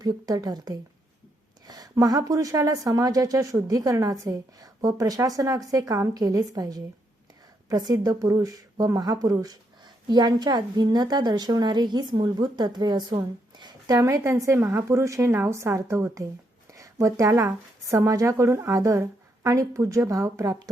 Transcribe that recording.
उपयुक्त ठरते. महापुरुषाला समाजाच्या शुद्धीकरणाचे व प्रशासनाचे काम केलेच पाहिजे. प्रसिद्ध पुरुष व महापुरुष यांच्यात भिन्नता दर्शवणारे हीच मूलभूत तत्त्वे असून त्यामुळे त्यांचे महापुरुष हे नाव सार्थ होते व त्याला समाजाकडून आदर आणि पूज्यभाव प्राप्त.